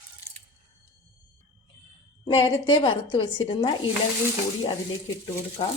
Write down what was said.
നേരത്തെ വറുത്ത് വെച്ചിരുന്ന ഇലവും കൂടി അതിലേക്ക് ഇട്ട് കൊടുക്കാം.